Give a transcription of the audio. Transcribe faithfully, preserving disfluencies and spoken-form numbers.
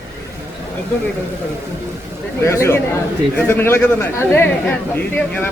രഹസ്യമോ? രഹസ്യം നിങ്ങളൊക്കെ തന്നെ. ഈ ഇങ്ങനെ.